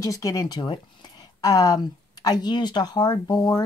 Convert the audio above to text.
Just get into it. I used a hardboard.